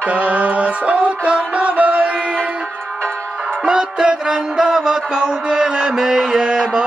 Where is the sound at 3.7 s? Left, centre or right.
Centre.